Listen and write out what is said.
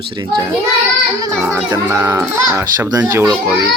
दुसऱ्यांच्या त्यांना शब्दांची ओळख व्हावी.